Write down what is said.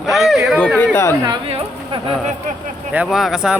Gupitan. Kaya mga kasama.